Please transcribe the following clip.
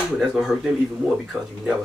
And that's going to hurt them even more because you never